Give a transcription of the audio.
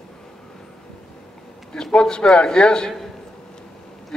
Της πρώτης ιεραρχίας.